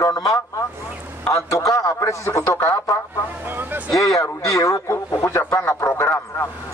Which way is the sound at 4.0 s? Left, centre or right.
Left.